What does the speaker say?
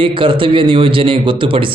ಕರ್ತವ್ಯ ನಿಯೋಜನೆ ಗೊತ್ತುಪಡಿಸುವುದು.